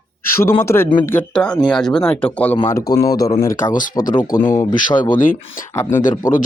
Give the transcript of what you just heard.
শুধুমাত্র অ্যাডমিট কার্ডটা নিয়ে আসবেন আর একটা কলম, আর কোনো ধরনের কাগজপত্র কোনো বিষয় বলি আপনাদের প্রয়োজন।